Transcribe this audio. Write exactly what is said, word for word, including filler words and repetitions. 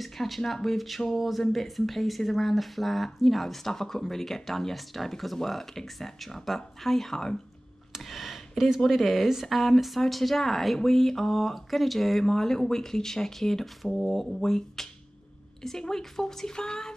Just catching up with chores and bits and pieces around the flat, you know, the stuff I couldn't really get done yesterday because of work, et cetera. But hey ho, it is what it is. Um, so today we are gonna do my little weekly check-in for week, is it week forty-five?